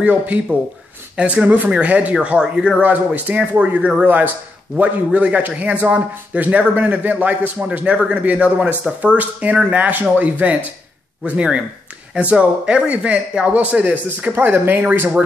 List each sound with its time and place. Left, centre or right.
0.0 s a man's voice: right
2.8 s a man's voice: right